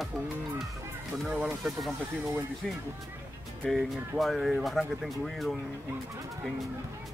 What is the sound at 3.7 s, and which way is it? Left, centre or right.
Speech, centre.